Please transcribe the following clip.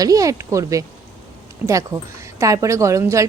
Add করবে। দেখো তারপরে গরম জল।